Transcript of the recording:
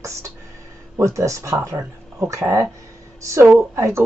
With this pattern. Okay, so I go